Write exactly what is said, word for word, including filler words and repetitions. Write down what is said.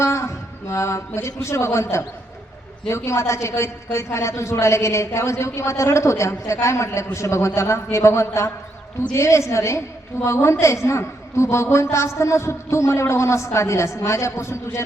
अं, म्हणजे कृष्ण भगवंत देवकी माताचे कैद कैदखान्यातून सोडायला गेले, त्यावेळेस देवकी माता रडत होत्या. त्या काय म्हटल्या कृष्ण भगवंताला? हे भगवंता, तू देव आहेस ना रे, तू भगवंत आहेस ना, तू भगवंत असताना सुद्धा तू मला एवढा वनवास का दिलास? माझ्यापासून तुझ्या.